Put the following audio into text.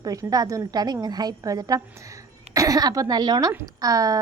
പോയിട്ടുണ്ട്. അതുകൊണ്ടിട്ടാണ് ഇങ്ങനെ ആയിപ്പോയത് കേട്ടോ. അപ്പോൾ നല്ലോണം.